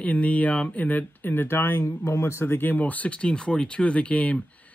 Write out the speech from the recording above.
In the dying moments of the game, well, 16:42 of the game,